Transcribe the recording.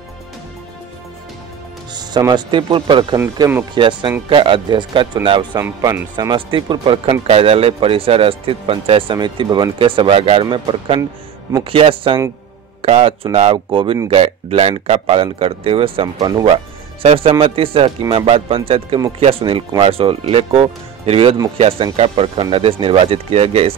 समस्तीपुर प्रखंड के मुखिया संघ का अध्यक्ष का चुनाव संपन्न। समस्तीपुर प्रखंड कार्यालय परिसर स्थित पंचायत समिति भवन के सभागार में प्रखंड मुखिया संघ का चुनाव कोविड गाइडलाइन का पालन करते हुए संपन्न हुआ। सर्वसम्मति से हकीमाबाद पंचायत के मुखिया सुनील कुमार सोले को निर्विरोध मुखिया संघ का प्रखंड अध्यक्ष निर्वाचित किया गया। इस